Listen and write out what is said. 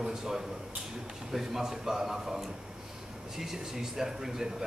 Inside of her. She plays a massive part in our family. It's easy to see Steph brings out the